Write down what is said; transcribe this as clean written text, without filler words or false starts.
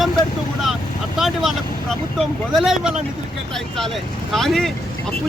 పెడుతూ కూడా అట్లాంటి వాళ్లకు ప్రభుత్వం మొదలై వాళ్ళ నిధులు కేటాయించాలి. కానీ అప్పు.